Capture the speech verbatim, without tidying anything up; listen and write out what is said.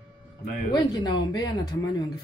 Kuna yoyote? Wengi naombea, natamani wange.